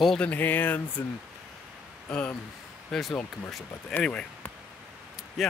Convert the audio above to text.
Holding hands and there's an old commercial about that. Anyway, yeah.